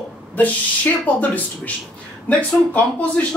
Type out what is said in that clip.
The shape of the distribution. Next one, composition.